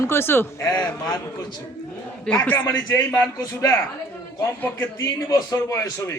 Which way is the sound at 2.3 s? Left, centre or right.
Centre.